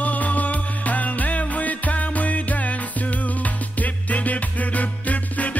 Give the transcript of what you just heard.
And every time we dance to dip, dip, dip, dip, dip, dip.